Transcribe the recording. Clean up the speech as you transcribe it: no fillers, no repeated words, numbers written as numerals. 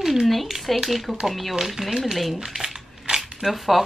Nem sei o que que eu comi hoje, nem me lembro. Meu foco.